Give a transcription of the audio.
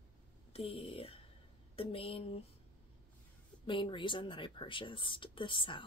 The main reason that I purchased this